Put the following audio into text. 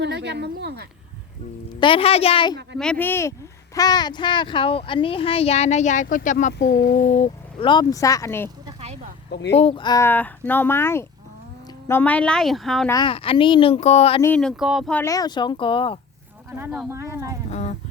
แล้วยำมะม่วงอ่ะ แต่ถ้ายายแม่พี่ ถ้าเขาอันนี้ให้ยายนะยายก็จะมาปลูกล้อมสระนี่ กูตะไคร้บอก ตรงนี้ ปลูกหน่อไม้ หน่อไม้ไล่เฮานะ อันนี้หนึ่งกอ อันนี้หนึ่งกอพอแล้วสองกอ อันนั้นหน่อไม้อะไร เออ